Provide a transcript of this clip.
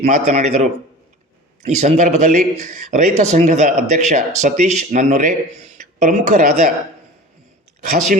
ಮಾತನಾಡಿದರು. ಈ ಸಂದರ್ಭದಲ್ಲಿ ರೈತ ಸಂಘದ ಅಧ್ಯಕ್ಷ ಸತೀಶ್ ನನ್ನೊರೆ, ಪ್ರಮುಖರಾದ ಖಾಸಿಂ.